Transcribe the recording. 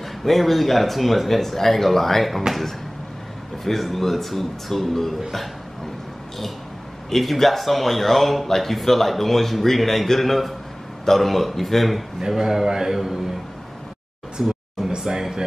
We ain't really got a too much answer. I ain't gonna lie. I'm just, if it's a little too little, I'm just, eh. If you got some on your own, like you feel like the ones you reading ain't good enough, throw them up. You feel me? Never have I ever two in the same family.